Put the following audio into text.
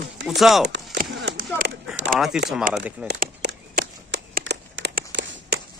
उचाओ। आना तीर से मारा देखने इसको।